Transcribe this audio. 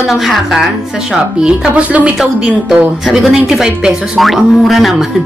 Ng Haakaa sa Shopee. Tapos lumitaw din to. Sabi ko 95 pesos. Wow, ang mura naman.